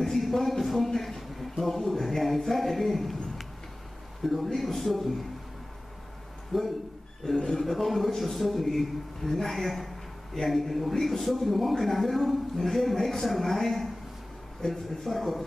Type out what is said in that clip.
في point of contact موجودة. يعني الفرق بين ال oblique osteotomy وال open wedge osteotomy إيه؟ من ناحية يعني ال oblique osteotomy ممكن اعمله من غير ما يكسر معايا ال far cortex.